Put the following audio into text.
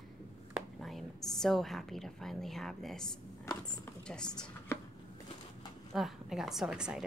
And I am so happy to finally have this. It's just, I got so excited.